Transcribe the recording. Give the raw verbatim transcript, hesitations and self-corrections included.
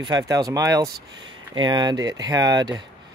five thousand miles, and it had